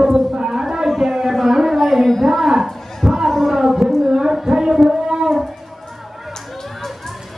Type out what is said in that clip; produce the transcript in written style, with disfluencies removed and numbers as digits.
ศึกษาได้แก่มหาวิทยาลัยแห่งชาติภาคตะวันออกเฉียงเหนือชัยภูมิ